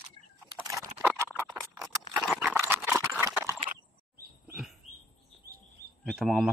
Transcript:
Ito mga.